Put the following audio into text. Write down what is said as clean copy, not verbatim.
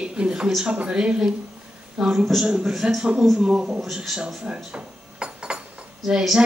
In de gemeenschappelijke regeling, dan roepen ze een brevet van onvermogen over zichzelf uit. Zij zijn.